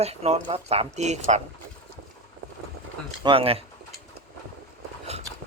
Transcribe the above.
นอนรับสามทีฝัน ว่าไง